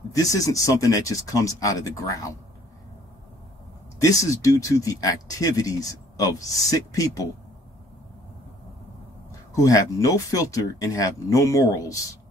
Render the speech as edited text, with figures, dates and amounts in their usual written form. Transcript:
This isn't something that just comes out of the ground. This is due to the activities of sick people who have no filter and have no morals.